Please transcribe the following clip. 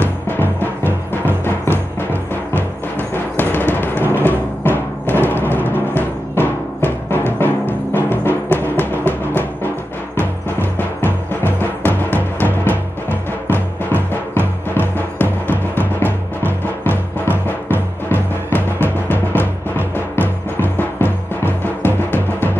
(no speech)